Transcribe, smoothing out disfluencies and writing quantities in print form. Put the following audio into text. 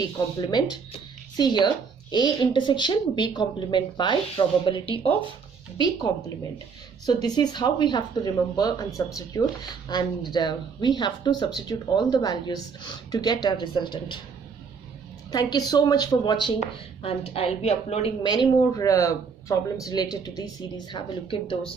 B complement. See here, A intersection B complement by probability of B complement. So this is how we have to remember and substitute, and we have to substitute all the values to get our resultant. Thank you so much for watching, and I'll be uploading many more problems related to this series. Have a look at those.